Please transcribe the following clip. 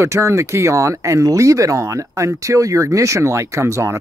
So turn the key on and leave it on until your ignition light comes on.